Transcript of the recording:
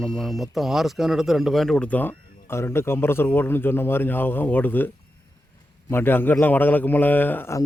நம்ம மொத்தம் 6 ஸ்கேன் எடுத்து 2 பாயிண்ட் கொடுத்தோம். அது 2 கம்ப்ரஸர் ஓடுன்னு சொன்ன மாதிரி ஞாபகம் ஓடுது. மறுபடியும் அங்கெல்லாம் வடகிழக்கு மலை.